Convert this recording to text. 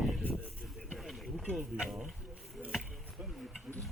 Soğuk oldu ya.